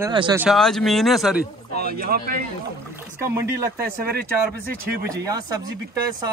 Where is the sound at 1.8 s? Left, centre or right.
Right.